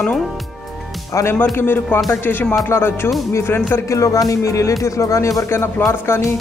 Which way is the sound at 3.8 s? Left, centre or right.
Left.